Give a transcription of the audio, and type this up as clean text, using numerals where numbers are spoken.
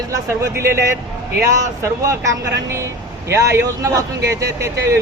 सर्व दिलेले आहेत. या सर्व कामगारांनी या योजना वाचून घ्यायच्या आहेत. त्याच्या.